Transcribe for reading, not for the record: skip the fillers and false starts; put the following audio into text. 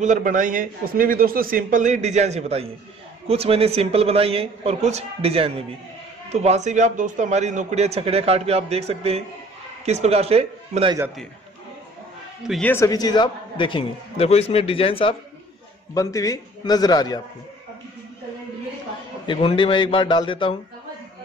Regular बनाई है, उसमें भी दोस्तों सिंपल नहीं डिजाइन से बताई है, कुछ मैंने सिंपल बनाई है और कुछ डिजाइन में भी। तो वहाँ से भी आप दोस्तों हमारी नौकड़िया छकड़िया खाट भी आप देख सकते हैं किस प्रकार से बनाई जाती है। तो ये सभी चीज़ आप देखेंगे। देखो इसमें डिजाइन आप बनती हुई नजर आ रही है आपको। ये गुंडी मैं एक बार डाल देता हूँ।